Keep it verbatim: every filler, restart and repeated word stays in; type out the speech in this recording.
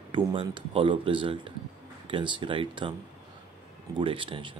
Two month follow-up result. You can see right thumb, good extension.